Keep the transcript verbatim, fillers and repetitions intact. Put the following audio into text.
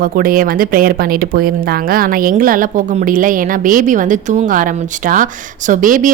கூடயே வந்து ப்ரேயர் பண்ணிட்டு போயிருந்தாங்க. ஆனால் எங்களால் போக முடியல, ஏன்னா பேபி வந்து தூங்க ஆரம்பிச்சிட்டா. So baby.